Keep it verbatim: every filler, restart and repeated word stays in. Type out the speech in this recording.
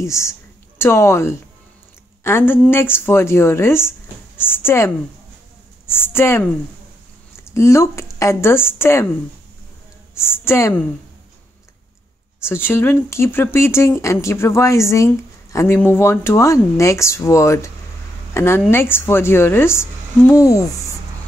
Tall. And the next word here is stem. Stem. Look at the stem. Stem. So children, keep repeating and keep revising, and we move on to our next word. And our next word here is move.